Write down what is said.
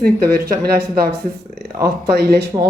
Kesinlikle vereceğim. İlaç tedavisiz altta iyileşme.